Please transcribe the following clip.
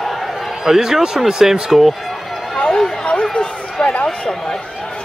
Are these girls from the same school? How is this spread out so much?